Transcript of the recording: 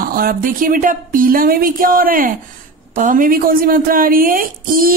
और अब देखिए बेटा, पीला में भी क्या हो रहा है, प में भी कौन सी मात्रा आ रही है, ई।